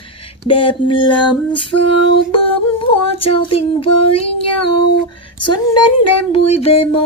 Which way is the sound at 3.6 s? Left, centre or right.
Centre.